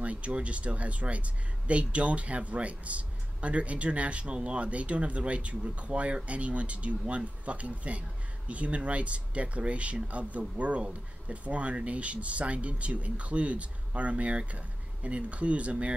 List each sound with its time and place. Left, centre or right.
0.0 s speech: right